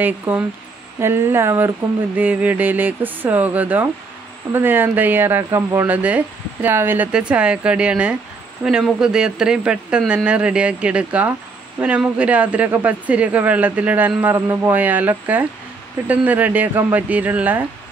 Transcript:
അലൈക്കും എല്ലാവർക്കും പുതിയ വീഡിയോയിലേക്ക് സ്വാഗതം. അപ്പോൾ ഞാൻ തയ്യാറാക്കാൻ പോണത് രാവിലത്തെ ചായക്കടിയാണ്. അപ്പോൾ നമുക്കിത് എത്രയും പെട്ടെന്ന് തന്നെ റെഡിയാക്കിയെടുക്കാം. അപ്പോൾ നമുക്ക് രാത്രിയൊക്കെ പച്ചരിയൊക്കെ വെള്ളത്തിലിടാൻ മറന്നു പോയാലൊക്കെ പെട്ടെന്ന് റെഡിയാക്കാൻ പറ്റിയിട്ടുള്ള